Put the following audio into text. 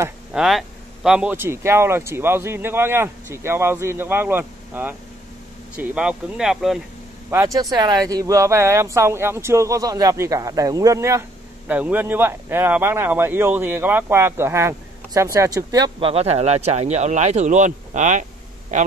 Đấy, toàn bộ chỉ keo là chỉ bao zin đấy các bác nhá, chỉ keo bao zin cho các bác luôn. Đấy, chỉ bao cứng đẹp luôn. Và chiếc xe này thì vừa về em xong, em chưa có dọn dẹp gì cả, để nguyên nhá, để nguyên như vậy. Đây là bác nào mà yêu thì các bác qua cửa hàng xem xe trực tiếp và có thể là trải nghiệm lái thử luôn. Đấy. Em.